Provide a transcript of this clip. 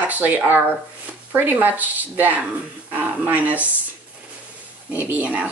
Actually are pretty much them, minus maybe, you know,